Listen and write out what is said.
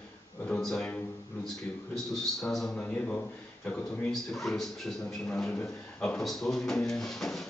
Rodzaju ludzkiego. Chrystus wskazał na niebo jako to miejsce, które jest przeznaczone, żeby apostołowie.